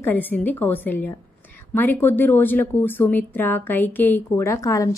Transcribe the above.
కలిసింది కౌసల్య. మరికొద్ది రోజులకు సుమిత్ర, కైకేయి కూడా కాలం.